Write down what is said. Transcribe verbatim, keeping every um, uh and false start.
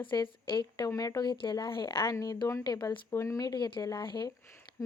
तसेच एक टोमॅटो घेतलेला आहे आणि दोन टेबलस्पून मीठ घेतलेलं आहे.